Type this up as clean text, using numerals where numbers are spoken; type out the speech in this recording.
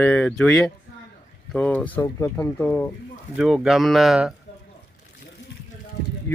જોઈએ તો સૌપ્રથમ તો જો ગામના.